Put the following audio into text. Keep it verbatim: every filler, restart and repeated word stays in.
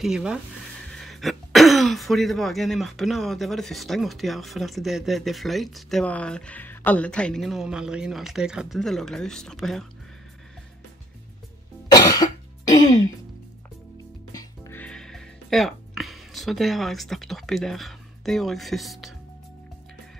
Hive. Få de tilbake igjen i mappene, og det var det første jeg måtte gjøre, for at det, det, det fløyt. Det var alle tegningene og maleriene og alt det jeg hadde, det lå løst oppå her. Ja, så det har jeg stappet oppi der. Det gjorde jeg først.